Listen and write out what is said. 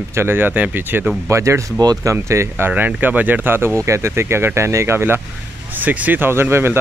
चले जाते हैं पीछे, तो बजट्स बहुत कम थे। रेंट का बजट था तो वो कहते थे कि अगर 10A का विला 60,000 पे मिलता।